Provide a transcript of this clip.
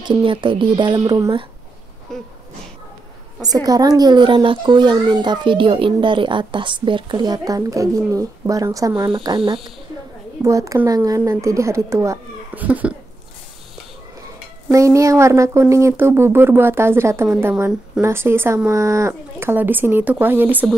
Bikin nyate di dalam rumah. Sekarang giliran aku yang minta videoin dari atas biar kelihatan kayak gini bareng sama anak-anak, buat kenangan nanti di hari tua. Nah, ini yang warna kuning itu bubur buat Azra teman-teman. Nasi sama kalau di sini itu kuahnya disebut.